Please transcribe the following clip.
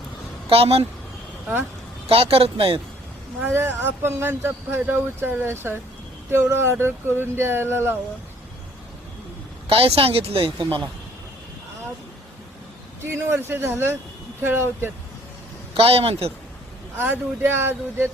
का म्हण? हा. का करत नाहीत? माझ्या अपंगांचा फायदा उचललाय सर, तेवढं ऑर्डर करून द्यायला लावा. काय सांगितलंय तुम्हाला? 3 वर्ष झालं खेळवत्यात. काय म्हणतात? आज उद्या, आज उद्या.